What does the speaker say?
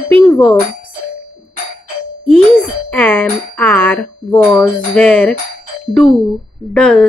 Helping verbs: is, am, are, was, were, do, does.